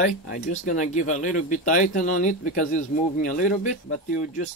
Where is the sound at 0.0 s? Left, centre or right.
Centre.